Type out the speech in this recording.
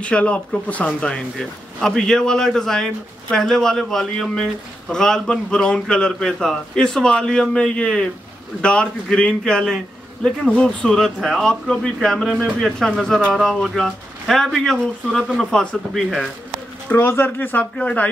इंशाल्लाह आपको पसंद आएंगे। अब ये वाला डिज़ाइन पहले वाले वॉल्यूम में गालबन ब्राउन कलर पे था, इस वॉल्यूम में ये डार्क ग्रीन कह लें, लेकिन खूबसूरत है। आपको भी कैमरे में भी अच्छा नज़र आ रहा होगा, है भी ये खूबसूरत, नफासत भी है। ट्राउज़र की सबके 2.5।